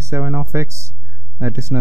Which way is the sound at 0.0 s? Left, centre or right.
Right.